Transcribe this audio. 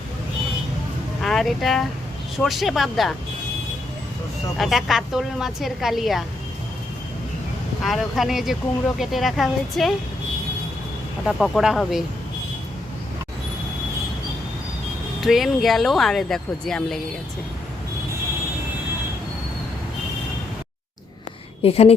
আর এটা সর্ষে পাবদা, এটা কাতল মাছের কালিয়া। আর ওখানে যে কুমড়ো কেটে রাখা হয়েছে, ওটা পকোড়া হবে। ট্রেন গেল, আরে দেখো জ্যাম লেগে গেছে। এখানে।